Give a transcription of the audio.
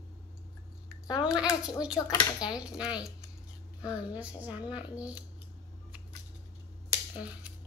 Do lúc nãy là chị vẫn chưa cắt được cái như thế này. Rồi nó sẽ dán lại nhé. À.